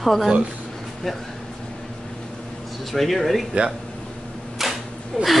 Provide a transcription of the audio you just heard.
Hold on. Close. Yeah. It's just right here, ready? Yeah.